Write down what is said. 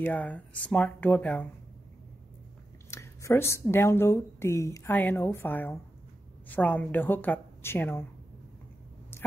Smart doorbell. First, download the INO file from the hookup channel.